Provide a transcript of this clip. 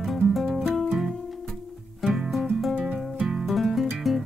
(no speech)